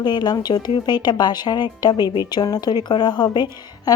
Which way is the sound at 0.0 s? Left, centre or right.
Left.